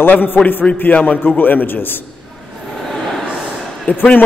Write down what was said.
11:43 p.m. on Google Images. It pretty much